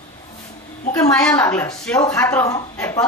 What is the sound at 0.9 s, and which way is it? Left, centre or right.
A woman's voice, centre.